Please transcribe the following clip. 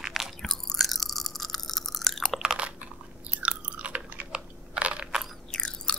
(no speech)